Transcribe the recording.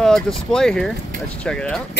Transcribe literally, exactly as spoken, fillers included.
Uh, display here. Let's check it out.